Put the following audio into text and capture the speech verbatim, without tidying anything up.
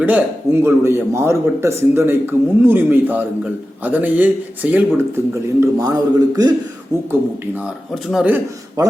விட உங்களுடைய மாறுபட்ட சிந்தனைக்கு முன்னுரிமை தாருங்கள், அதனையே செயல்படுத்துங்கள் என்று மாணவர்களுக்கு ஊக்கமூட்டினார். அவர் சொன்னார்.